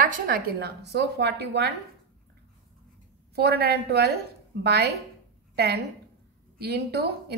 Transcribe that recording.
Fraction ஆக்கிடலாம். So 41 412 by 10 into.